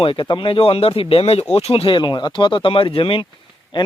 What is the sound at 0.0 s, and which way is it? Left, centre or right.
Speech, left.